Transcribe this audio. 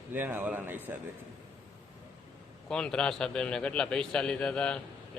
લેણાવાળાના હિસાબેથી. કોણ ત્રાસ આપે એમને? કેટલા પૈસા લીધા હતા?